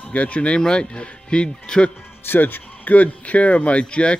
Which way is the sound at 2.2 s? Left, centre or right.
Left.